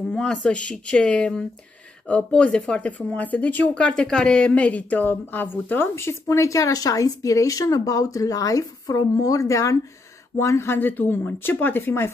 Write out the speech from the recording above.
Frumoasă și ce poze foarte frumoase. Deci e o carte care merită avută și spune chiar așa: "Inspiration about life from more than 100 women." Ce poate fi mai